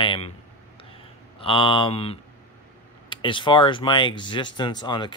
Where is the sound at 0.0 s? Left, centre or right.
Centre.